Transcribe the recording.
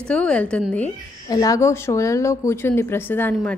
వెళ్తుంది. ఎలాగో స్ట్రోలర్లో కూర్చుంది ప్రస్తుతానికి.